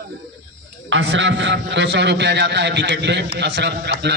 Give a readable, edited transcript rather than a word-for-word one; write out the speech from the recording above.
अशरफ को 100 रुपया जाता है विकेट पे। अशरफ अपना।